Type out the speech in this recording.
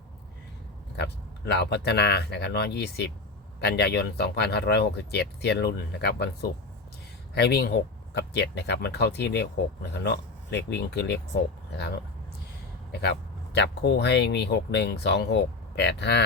ครับลาวพัฒนานะครับเนาะ20 กันยายน 2567 เทียนรุ่นนะครับวันศุกร์ ให้วิ่ง 6 กับ 7 นะครับ มันเข้าที่เลข 6 นะครับเนาะเลขวิ่งคือเลข 6 นะครับ จับคู่ให้มี 6 1 2 6 8 5